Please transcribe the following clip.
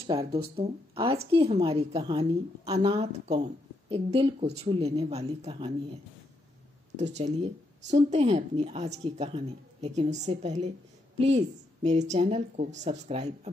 नमस्कार दोस्तों, आज की हमारी कहानी अनाथ कौन एक दिल को छू लेने वाली कहानी है। तो चलिए सुनते हैं अपनी आज की कहानी, लेकिन उससे पहले प्लीज़ मेरे चैनल को सब्सक्राइब।